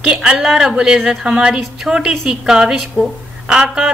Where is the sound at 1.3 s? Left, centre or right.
Centre.